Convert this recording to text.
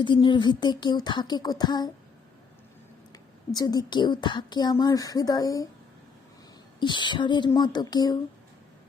যদি নির্ভীতে কেউ থাকে কোথায়, যদি কেউ থাকে আমার হৃদয়ে ঈশ্বরের মতো কেউ।